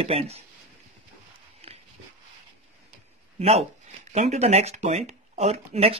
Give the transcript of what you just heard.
Depends. Now coming to the next point, our next